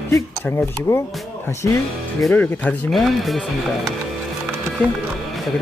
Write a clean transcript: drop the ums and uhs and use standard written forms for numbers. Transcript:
휙 잠가주시고 다시 두 개를 이렇게 닫으시면 되겠습니다. 이렇게. 자, 그